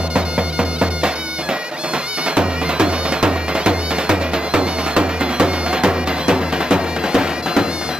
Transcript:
(no speech)